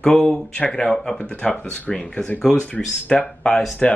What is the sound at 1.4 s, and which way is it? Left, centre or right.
Speech, left.